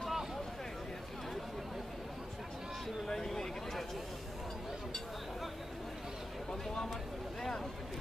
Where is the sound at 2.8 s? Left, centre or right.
Centre.